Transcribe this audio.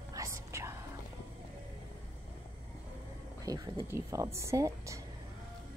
Awesome job. Okay for the default sit.